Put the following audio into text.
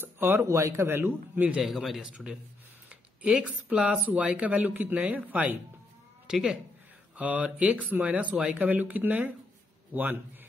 और y का value मिल जाएगा my dear student. X plus y का वैल्यू कितना है 5, ठीक है, और x minus Y का वैल्यू कितना है 1।